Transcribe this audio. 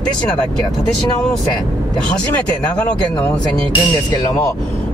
立科だっけな、蓼科温泉で初めて長野県の温泉に行くんですけれども、